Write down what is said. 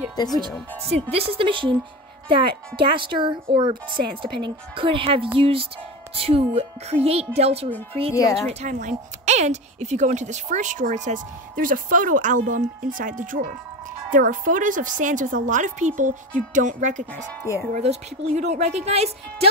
This room. This is the machine that Gaster or Sans, depending, could have used to create Deltarune, create the alternate timeline. And if you go into this first drawer, it says there's a photo album inside the drawer. There are photos of Sans with a lot of people you don't recognize. Yeah. Who are those people you don't recognize?